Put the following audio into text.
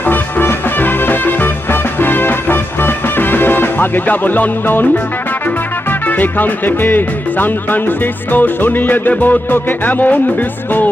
আগে যাব লন্ডন, সেখান থেকে সান ফ্রান্সিসকো, শুনিয়ে দেব তোকে এমন ডিস্কো।